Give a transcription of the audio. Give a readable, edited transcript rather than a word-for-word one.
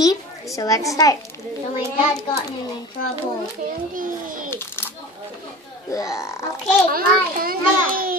So let's start. So my dad got him in trouble. Candy. Okay, bye. Candy.